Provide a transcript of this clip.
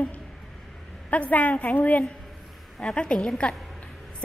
Bắc Giang, Thái Nguyên, các tỉnh lân cận.